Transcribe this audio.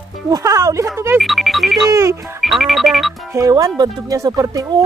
Wow, lihat tuh guys. Ini ada hewan bentuknya seperti